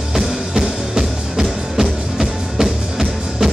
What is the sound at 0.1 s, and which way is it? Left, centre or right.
Music, centre.